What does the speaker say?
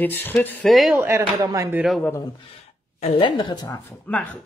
Dit schudt veel erger dan mijn bureau. Wat een ellendige tafel. Maar goed.